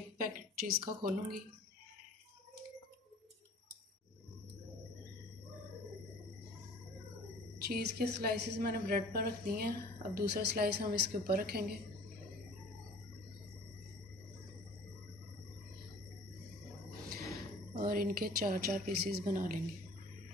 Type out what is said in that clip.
एक पैकेट चीज़ का खोलूँगी। चीज़ के स्लाइसेस मैंने ब्रेड पर रख दिए हैं। अब दूसरा स्लाइस हम इसके ऊपर रखेंगे। और इनके चार चार पीसेस बना लेंगे।